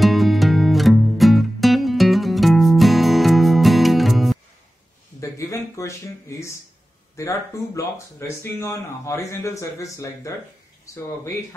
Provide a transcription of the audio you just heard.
The given question is, there are two blocks resting on a horizontal surface like that. So a weight